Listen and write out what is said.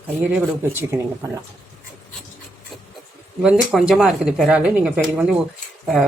கையிலே கூட வச்சுட்டு நீங்கள் பண்ணலாம். இது வந்து கொஞ்சமாக இருக்குது பெறால். நீங்கள் இப்போ இது வந்து.